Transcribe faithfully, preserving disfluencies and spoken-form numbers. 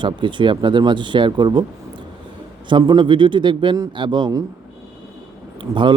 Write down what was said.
সব কিছুই আপনাদের মাঝে শেয়ার করব। সম্পূর্ণ ভিডিওটি দেখবেন এবং ভালো।